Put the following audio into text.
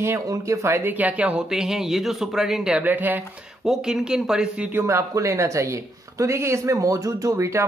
हैं, उनके फायदे क्या क्या होते हैं, ये जो सुप्राडिन टैबलेट है वो किन किन परिस्थितियों में आपको लेना चाहिए। तो देखिए, इसमें मौजूद जो